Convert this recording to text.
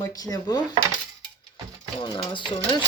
Makine bu. Ondan sonra.